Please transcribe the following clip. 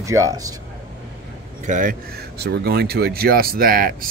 Adjust. Okay, so we're going to adjust that.